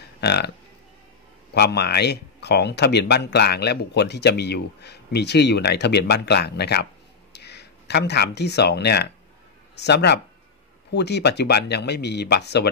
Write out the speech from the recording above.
ความหมายของทะเบียนบ้านกลางและบุคคลที่จะมีชื่ออยู่ในทะเบียนบ้านกลางนะครับ คำถามที่2เนี่ย สำหรับ ผู้ที่ปัจจุบันยังไม่มีบัตรสวัส